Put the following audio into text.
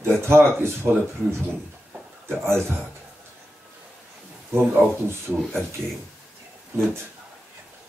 Der Tag ist voller Prüfungen. Der Alltag kommt auf uns zu entgegen. Mit.